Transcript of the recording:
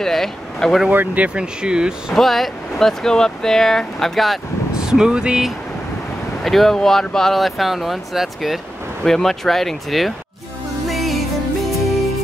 Today. I would have worn different shoes, but let's go up there. I've got smoothie. I do have a water bottle. I found one, so that's good. We have much riding to do. You believe in me.